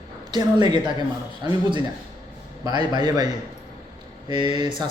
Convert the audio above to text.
কেন লেগে থাকে মানুষ, আমি বুঝি না। ভাই ভাইয়ে ভাইয়ে।